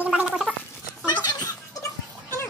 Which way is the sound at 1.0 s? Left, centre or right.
Left.